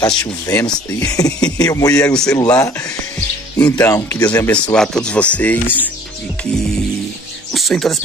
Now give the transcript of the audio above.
Tá chovendo e eu molhei o celular. Então, que Deus venha abençoar todos vocês e que o sonho de todas as